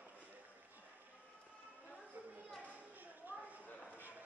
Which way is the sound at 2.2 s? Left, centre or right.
Right.